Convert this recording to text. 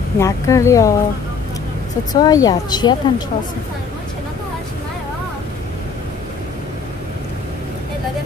Nhà cơ liều số số nhà chia thân cho.